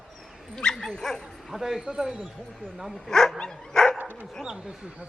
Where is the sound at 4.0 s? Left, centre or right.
Right.